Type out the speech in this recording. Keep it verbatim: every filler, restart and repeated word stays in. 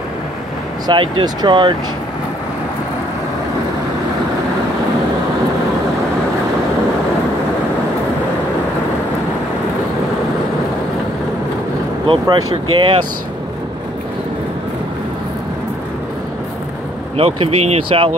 Side discharge. Low pressure gas. No convenience outlet.